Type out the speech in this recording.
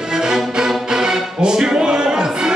Чего?